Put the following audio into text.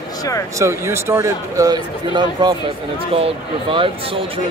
Sure. So you started your nonprofit, and it's called Revived Soldier.